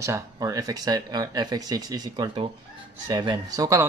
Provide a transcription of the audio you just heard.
Siya or fx6 is equal to 7. So karon.